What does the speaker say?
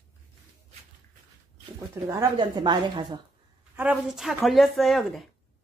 신고 들어가. 할아버지한테 말해 가서. 할아버지 차 걸렸어요. 그래.